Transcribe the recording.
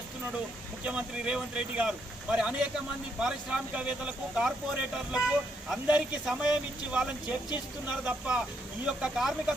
చేస్తున్నాడు ముఖ్యమంత్రి రేవంత్ రెడ్డి గారు. మరి అనేక మంది పారిశ్రామికవేత్తలకు, కార్పొరేటర్లకు అందరికీ సమయం ఇచ్చి వాళ్ళని చర్చిస్తున్నారు తప్ప ఈ యొక్క కార్మిక